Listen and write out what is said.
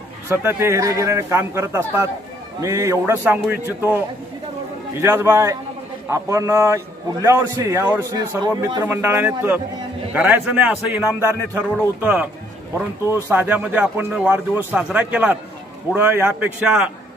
सतत हे हेरेगिरेने काम करत असतात. मी एवढंच सांगू इच्छितो, इजाजभाई, आपण पुढल्या वर्षी, यावर्षी सर्व मित्रमंडळाने करायचं नाही असं इनामदारने ठरवलं होतं, परंतु साध्यामध्ये आपण वाढदिवस साजरा केलात. पुढं यापेक्षा.